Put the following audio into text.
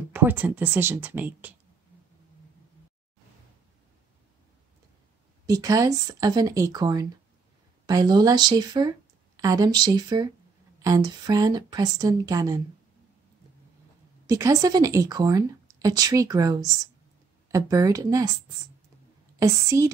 Important decision to make. Because of an Acorn by Lola Schaefer, Adam Schafer, and Frann Preston-Gannon. Because of an acorn, a tree grows, a bird nests, a seed.